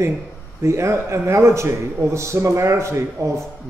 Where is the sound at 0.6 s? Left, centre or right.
Right.